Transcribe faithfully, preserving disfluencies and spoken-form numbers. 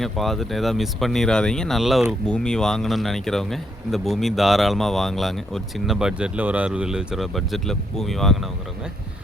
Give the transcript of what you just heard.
பார்த்துட்டு ஏதாவது மிஸ் பண்ணிடாதீங்க. நல்ல ஒரு பூமி வாங்கணும்னு நினைக்கிறவங்க இந்த பூமி தாராளமாக வாங்கலாங்க. ஒரு சின்ன பட்ஜெட்டில், ஒரு அறுபது லட்ச ரூபா பட்ஜெட்டில் பூமி வாங்கினவங்கிறவங்க.